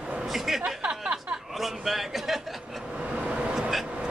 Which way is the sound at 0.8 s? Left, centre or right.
Centre.